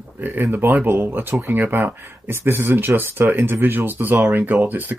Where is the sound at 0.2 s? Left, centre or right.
Right.